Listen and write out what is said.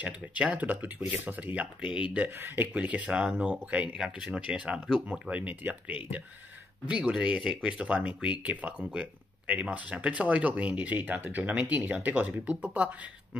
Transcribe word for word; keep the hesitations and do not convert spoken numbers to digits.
cento per cento da tutti quelli che sono stati gli upgrade e quelli che saranno, ok, anche se non ce ne saranno più, molto probabilmente, di upgrade. Vi godrete questo farming qui che fa comunque, è rimasto sempre il solito, quindi sì, tanti aggiornamentini, tante cose, pi.